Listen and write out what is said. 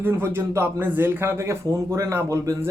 দিন পর্যন্ত আপনি জেলখানা থেকে ফোন করে না বলবেন যে।